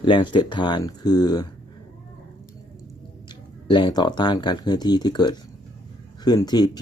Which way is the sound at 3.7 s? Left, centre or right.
Left.